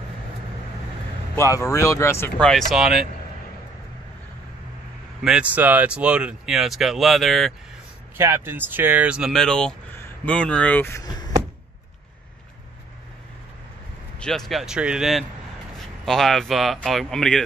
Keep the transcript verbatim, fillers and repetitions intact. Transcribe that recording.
We'll have a real aggressive price on it. I mean, it's, uh, it's loaded. You know, it's got leather, captain's chairs in the middle, moonroof. Just got traded in. I'll have, uh, I'll, I'm gonna get it.